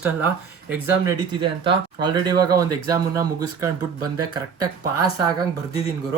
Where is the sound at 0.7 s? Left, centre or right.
Centre.